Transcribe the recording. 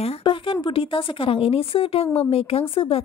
Bahkan Budita sekarang ini sedang memegang sebatang